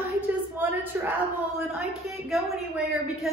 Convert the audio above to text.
I just want to travel and I can't go anywhere because